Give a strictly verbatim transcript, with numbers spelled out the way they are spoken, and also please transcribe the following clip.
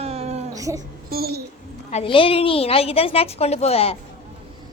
அதிலே நீ நாளைக்கு தான் ஸ்நாக்ஸ் கொண்டு போவ.